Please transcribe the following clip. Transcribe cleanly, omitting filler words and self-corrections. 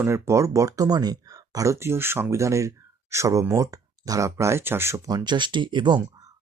পর বর্তমানে ভারতীয় সংবিধানের সর্বমোট ধারা প্রায় 450টি এবং